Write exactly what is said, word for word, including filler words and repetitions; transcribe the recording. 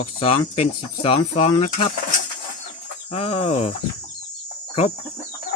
สองเป็นสิบสองฟองนะครับ โอ้ ครบ